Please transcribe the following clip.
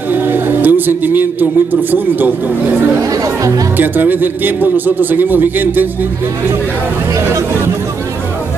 De un sentimiento muy profundo que a través del tiempo nosotros seguimos vigentes.